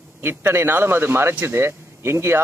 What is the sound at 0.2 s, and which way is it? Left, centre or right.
Speech, right.